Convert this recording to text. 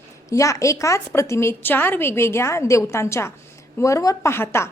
या एकाच प्रतिमेत चार वेगवेगळ्या देवतांच्या वरवर पाहता.